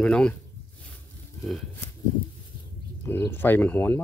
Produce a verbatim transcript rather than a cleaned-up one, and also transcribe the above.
พี่น้อง ไฟมันหอน